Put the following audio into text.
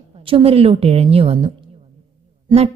ചുമരിലോട്ടിഴഞ്ഞു വന്നു.